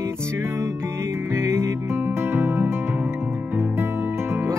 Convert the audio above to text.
To be made. Go.